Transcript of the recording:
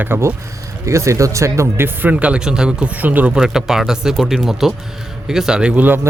দেখাবো, ঠিক আছে। এটা হচ্ছে একদম ডিফারেন্ট কালেকশন থাকবে, খুব সুন্দর উপর একটা পার্ট আছে কোটির মতো, ঠিক আছে। আর এগুলো আপনার।